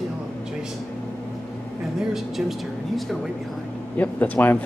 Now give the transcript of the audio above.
Yellow Jason. And there's Jimster, and he's going to wait behind. Yep, that's why I'm